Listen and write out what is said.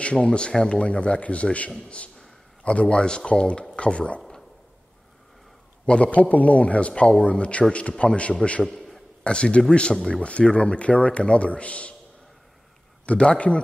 Mishandling of accusations, otherwise called cover-up. While the Pope alone has power in the Church to punish a bishop, as he did recently with Theodore McCarrick and others, the document